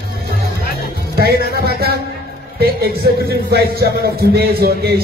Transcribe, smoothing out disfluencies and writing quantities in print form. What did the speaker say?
Ka anyị na-anabata the executive vice chairman of today's occasion.